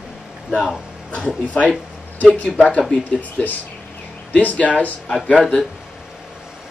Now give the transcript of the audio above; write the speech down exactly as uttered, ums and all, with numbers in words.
Now, if I take you back a bit, it's this. These guys are guarded.